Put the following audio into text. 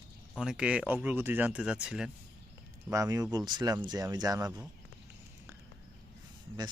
অনেকে অগ্রগতি জানতে চাচ্ছিলেন বা আমিও বলছিলাম যে আমি জানাবো।